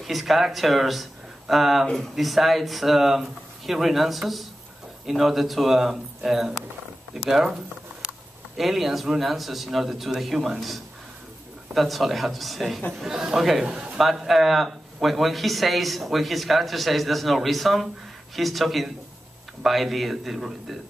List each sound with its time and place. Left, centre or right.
0.0 s speech: centre
8.5 s speech: centre
13.7 s a man's voice: centre
13.9 s speech: centre